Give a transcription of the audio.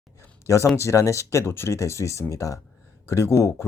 여성 질환에 쉽게 노출이 될 수 있습니다. 그리고